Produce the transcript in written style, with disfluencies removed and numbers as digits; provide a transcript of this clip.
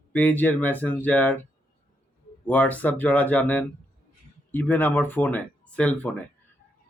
পেজের Messenger, WhatsApp যারা জানেন, ইভেন আমার ফোনে, সেলফোনে।